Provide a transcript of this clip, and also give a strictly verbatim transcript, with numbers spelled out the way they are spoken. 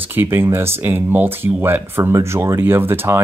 Keeping this in multi-wet for majority of the time.